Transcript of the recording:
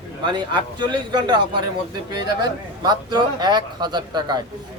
মানে 48 ঘন্টার অফারের মধ্যে পেয়ে যাবেন মাত্র 1000 টাকায়।